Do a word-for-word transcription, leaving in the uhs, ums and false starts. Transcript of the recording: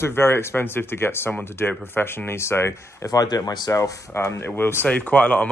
It's very expensive to get someone to do it professionally, so if I do it myself, um, it will save quite a lot of money.